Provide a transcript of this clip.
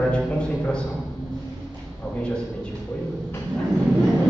De concentração. Alguém já se identificou aí?